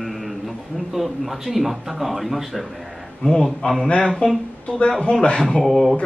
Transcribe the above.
なんか本当待ちに待った感ありましたよね。もう本当で本来お客